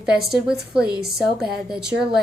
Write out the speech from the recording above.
Infested with fleas so bad that your